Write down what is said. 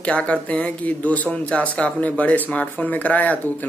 क्या करते हैं कि 249 का आपने बड़े स्मार्टफोन में कराया तो उतना।